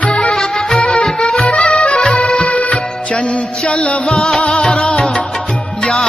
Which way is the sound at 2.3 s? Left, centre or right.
Left.